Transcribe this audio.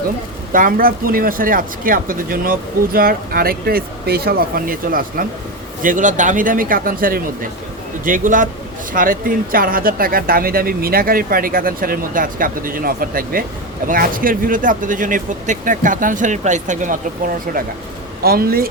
তো আমরা পূর্ণিমা শাড়ি আজকে আপনাদের জন্য পূজার আরেকটা স্পেশাল অফার নিয়ে চলে আসলাম, যেগুলো দামি দামি কাতান শাড়ির মধ্যে, তো যেগুলা 3,500-4,000 টাকার দামি দামি মিনাকারি পার্টি কাতান শাড়ির মধ্যে আজকে আপনাদের জন্য অফার থাকবে। এবং আজকের ভিডিওতে আপনাদের জন্য এই প্রত্যেকটা কাতান শাড়ির প্রাইস থাকবে মাত্র 1500 টাকা অনলি।